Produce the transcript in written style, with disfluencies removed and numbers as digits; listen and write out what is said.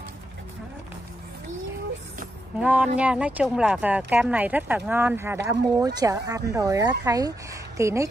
Ngon nha, nói chung là cam này rất là ngon. Hà đã mua chợ ăn rồi đó, thấy thì nói.